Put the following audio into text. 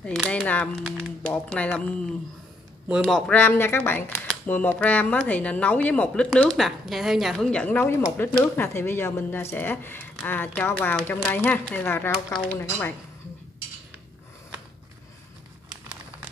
Thì đây là bột này là 11 gram nha các bạn. 11 gram thì là nấu với 1 lít nước nè, theo nhà hướng dẫn nấu với 1 lít nước nè. Thì bây giờ mình sẽ cho vào trong đây ha. Đây là rau câu nè các bạn.